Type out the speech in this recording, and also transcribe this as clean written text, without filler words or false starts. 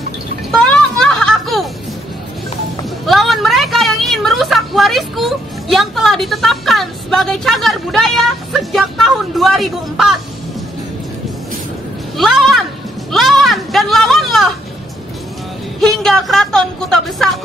Tolonglah aku! Lawan mereka yang ingin merusak warisku yang telah ditetapkan sebagai cagar budaya sejak tahun 2004. Lawan, lawan, dan lawanlah hingga Keraton Kuta Besak.